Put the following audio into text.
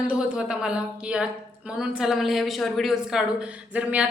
होत होता मला की आज, म्हणून चला मला ह्या विषयावर व्हिडिओज काढू. जर मी.